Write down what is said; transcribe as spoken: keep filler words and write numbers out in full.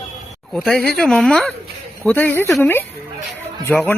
কোথায় এসেছো মাম্মা? কোথায় এসেছো তুমি? জগন্নাথ।